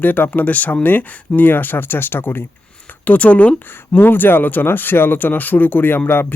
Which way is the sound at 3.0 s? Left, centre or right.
Left.